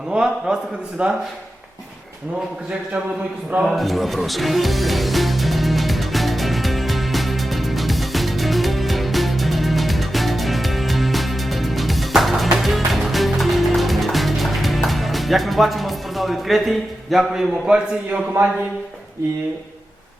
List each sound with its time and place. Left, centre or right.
0.1 s a man's voice: centre
3.6 s music: centre
18.4 s speech: right